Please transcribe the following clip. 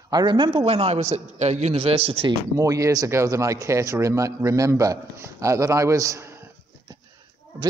I remember when I was at university more years ago than I care to remember, that I was